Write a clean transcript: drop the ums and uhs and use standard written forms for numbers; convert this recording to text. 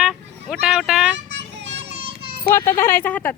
उठा उठा. पोत धरायचं हातात.